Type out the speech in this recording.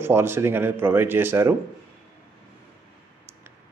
Fall ceiling అనేది provide చేశారు.